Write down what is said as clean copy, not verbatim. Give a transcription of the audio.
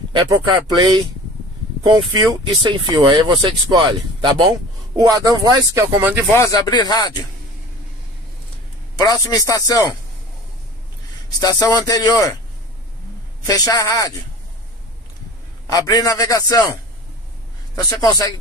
Apple CarPlay com fio e sem fio, aí é você que escolhe, tá bom? O Adam Voice, que é o comando de voz, abrir rádio. Próxima estação. Estação anterior. Fechar rádio. Abrir navegação. Então você consegue.